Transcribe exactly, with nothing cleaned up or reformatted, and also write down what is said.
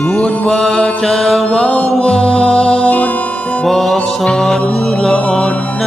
ชวนว่าจะเว้าวอนบอกสอนฮือละอ่อน